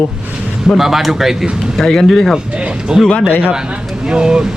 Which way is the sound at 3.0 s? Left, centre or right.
Left.